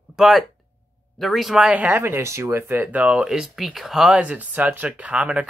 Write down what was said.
But the reason why I have an issue with it, though, is because it's such a common